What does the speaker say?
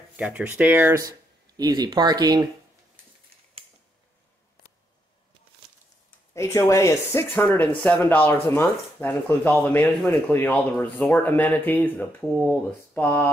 Got your stairs, easy parking. HOA is $607 a month. That includes all the management, including all the resort amenities, the pool, the spa,